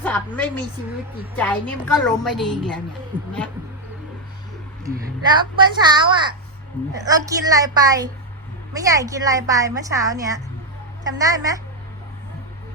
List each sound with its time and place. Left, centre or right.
0.0 s a woman's voice: centre
4.9 s a woman's voice: centre